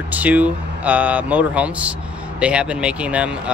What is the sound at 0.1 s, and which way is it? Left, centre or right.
Speech, centre.